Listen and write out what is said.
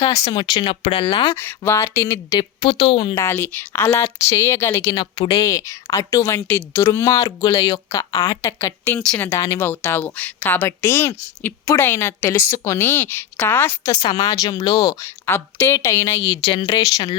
అవకాశం వచ్చినప్పుడల్లా వాటిని దెప్పుతూ ఉండాలి. అలా చేయగలిగినప్పుడే అటువంటి దుర్మార్గుల యొక్క ఆట కట్టించిన దానివవుతావు. కాబట్టి ఇప్పుడైనా తెలుసుకొని కాస్త సమాజంలో అప్డేట్ అయిన ఈ జనరేషన్లో.